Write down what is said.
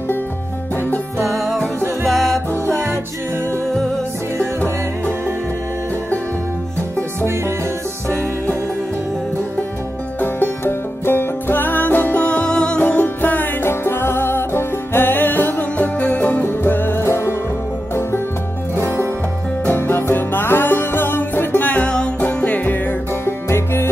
And the flowers of Appalachia still have the sweetest scent. I climb up on old Piney Top, have a look around. I fill my lungs with mountain air, make